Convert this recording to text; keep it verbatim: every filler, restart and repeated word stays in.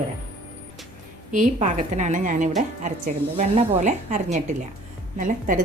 ഈ പാകത്തിനാണ് ഞാനിവിടെ അരച്ചേക്കുന്നത്. വെണ്ണ പോലെ അരഞ്ഞിട്ടില്ല, നല്ല തരി.